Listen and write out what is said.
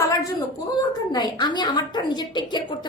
জন্য কোনো দরকার নাই। আমি আমারটা নিজের টেক কেয়ার করতে।